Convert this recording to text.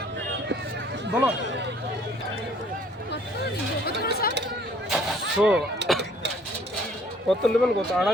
বলো। কত নেবেন? কত?